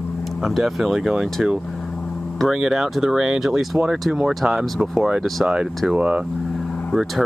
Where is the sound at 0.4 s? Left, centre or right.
Centre.